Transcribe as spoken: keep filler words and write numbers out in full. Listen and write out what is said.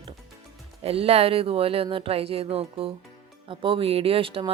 എല്ലാവരും ഇതുപോലെ ഒന്ന് ട്രൈ ചെയ്ത് നോക്കൂ. അപ്പോൾ വീഡിയോ ഇഷ്ടമായി.